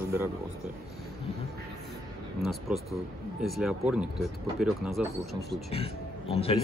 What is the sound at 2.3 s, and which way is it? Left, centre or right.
Speech, centre.